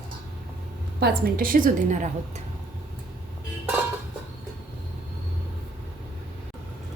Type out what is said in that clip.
5 मिनटं शिजू देणार आहोत.